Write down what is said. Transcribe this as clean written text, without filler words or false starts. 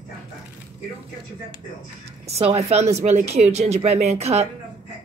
So I found this really cute gingerbread man cup.